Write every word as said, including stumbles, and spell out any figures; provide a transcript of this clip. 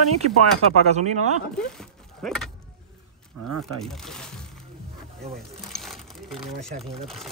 Que põe essa pra gasolina lá? Aqui. Foi? Ah, tá aí. Eu mesmo. Tem uma chavinha lá pra você.